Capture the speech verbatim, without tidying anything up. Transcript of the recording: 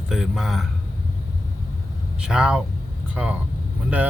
ตื่นมา เช้าก็เหมือนเดิม